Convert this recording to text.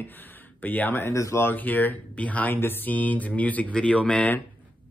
But yeah, I'm gonna end this vlog here. Behind the scenes music video, man.